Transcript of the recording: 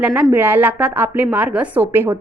मिळायला लागतात, आपले मार्ग सोपे होतात.